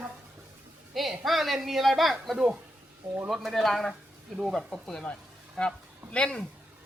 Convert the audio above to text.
นี่5เลนมีอะไรบ้าง มาดู โอ้รถไม่ได้ล้างนะ จะดูแบบเปิดๆหน่อยนะครับ เลน